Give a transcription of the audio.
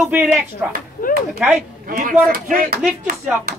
Bit extra. Okay? You've got to lift yourself.